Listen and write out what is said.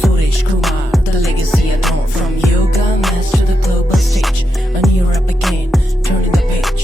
Suresh Kumar, the legacy adorned from yoga mats to the global stage. A new rap again, turning the page.